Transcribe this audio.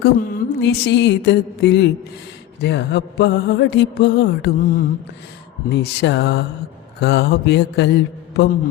നിശീതത്തിൽ രാപ്പാടി പാടും നിശാ കാവ്യകൽപ്പം.